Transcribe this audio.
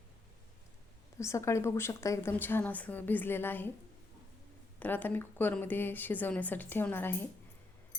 तर सकाळी बघू शकता एकदम छान असं भिजलेलं आहे. तर आता मी कुकरमध्ये शिजवण्यासाठी ठेवणार आहे.